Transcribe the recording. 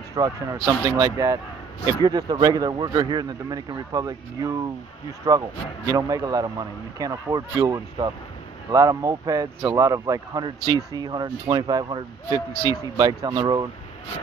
Construction or something like that. If you're just a regular worker here in the Dominican Republic, you struggle. You don't make a lot of money. You can't afford fuel and stuff. A lot of mopeds, a lot of like 100cc, 125, 150cc bikes on the road.